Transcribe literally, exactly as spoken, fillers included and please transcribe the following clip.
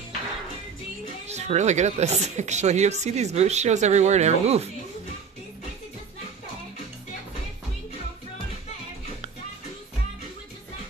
She's really good at this, actually. You see these moves? She knows every word, every move.